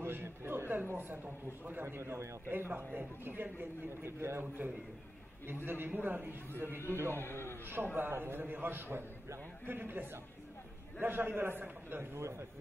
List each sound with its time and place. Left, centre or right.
0.0 s a sound: right
0.8 s a man's voice: right
2.0 s a man's voice: right
2.7 s a man's voice: right
4.0 s a man's voice: right
5.7 s a man's voice: right
6.9 s a man's voice: right
7.2 s a man's voice: left
7.6 s a man's voice: right
12.2 s a man's voice: right